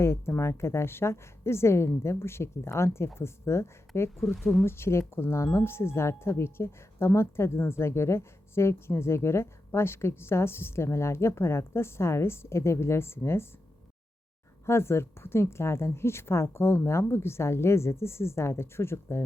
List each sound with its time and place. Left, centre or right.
0.0 s speech: left
4.4 s speech: centre
4.6 s speech: left
14.7 s speech: left